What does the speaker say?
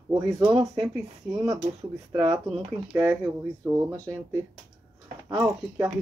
O rizoma sempre em cima do substrato, nunca enterre o rizoma, gente. Ah, o que que é o